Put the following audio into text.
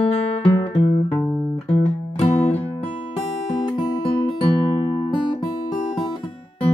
(no speech)